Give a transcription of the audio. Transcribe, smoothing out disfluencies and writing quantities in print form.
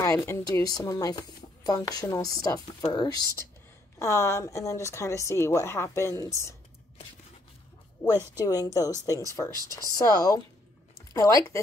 And do some of my functional stuff first, and then just kind of see what happens with doing those things first. So I like this.